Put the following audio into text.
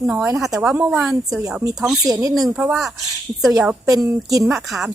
น้อยนะคะ แต่ว่าเมื่อวานเสี่ยวเหยามีท้องเสียนิดนึงเพราะว่าเสี่ยวเหยาเป็นกินมะขาม